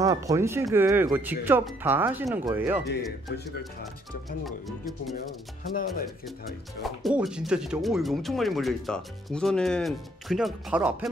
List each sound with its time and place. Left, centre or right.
0.0 s speech: centre
4.5 s speech: centre
5.6 s music: left
6.8 s speech: centre